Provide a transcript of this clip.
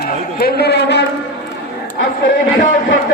ফজলুর রহমান আজকের এই বিশাল।